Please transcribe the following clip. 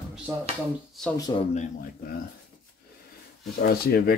Or some sort of name like that. It's RCA.